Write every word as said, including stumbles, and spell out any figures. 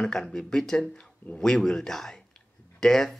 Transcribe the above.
Can be beaten, we will die. Death.